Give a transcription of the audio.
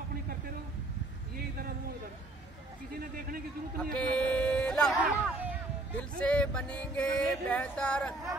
अपनी करते रहो, ये इधर और वो उधर, किसी ने देखने की जरूरत नहीं है। अकेला दिल से बनेंगे बेहतर।